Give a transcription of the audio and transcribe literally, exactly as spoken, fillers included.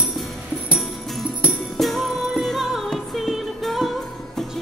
Don't it always seem to go that you